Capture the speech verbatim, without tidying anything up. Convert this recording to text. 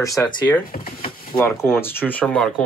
Sets here. A lot of cool ones to choose from. A lot of cool.